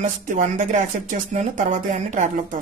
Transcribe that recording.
1 దగ్గర యాక్సెప్ట్ చేస్తున్నాను, తర్వాత అన్ని ట్రాప్లోకి.